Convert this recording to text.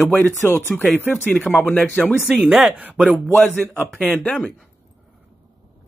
And waited till 2K15 to come out with next gen. We seen that, but it wasn't a pandemic.